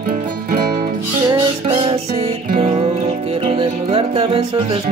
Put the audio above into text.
Despacito, quiero desnudarte a besos.